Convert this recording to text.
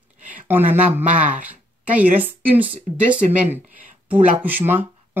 On en a marre. Quand il reste 2 semaines pour l'accouchement,